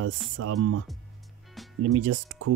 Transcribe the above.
Some, let me just